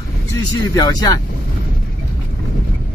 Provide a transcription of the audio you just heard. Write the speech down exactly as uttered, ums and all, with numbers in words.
继续表现。